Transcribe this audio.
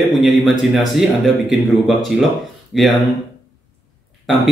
Punya imajinasi, Anda bikin gerobak cilok yang